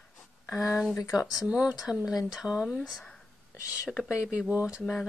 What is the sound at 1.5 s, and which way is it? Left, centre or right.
Speech, right.